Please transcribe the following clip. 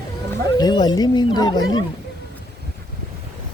Day വലിയ മീൻ, day വലിയ മീൻ.